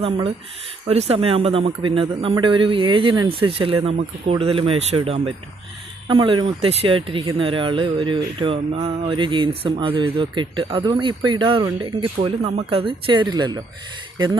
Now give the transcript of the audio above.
നമ്മൾ ഒരു സമയമാകുമ്പോൾ നമുക്ക് പിന്നെ അത് നമ്മുടെ ഒരു ഏജിനനുസരിച്ചല്ലേ നമുക്ക് കൂടുതലും വേഷം ഇടാൻ പറ്റും. നമ്മളൊരു മുത്തശ്ശിയായിട്ടിരിക്കുന്ന ഒരാൾ ഒരു ജീൻസും അതും ഇതുമൊക്കെ ഇട്ട്, അതും ഇപ്പോൾ ഇടാറുണ്ട് എങ്കിൽ പോലും നമുക്കത് ചേരില്ലല്ലോ. എന്നാൽ.